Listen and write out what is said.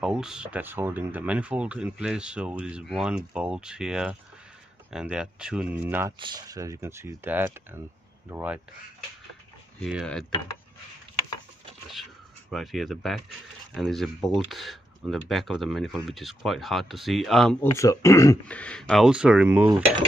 Bolts that's holding the manifold in place. So there's one bolt here and there are two nuts, so as you can see that, and right here at the back, and there's a bolt on the back of the manifold which is quite hard to see. Also I also removed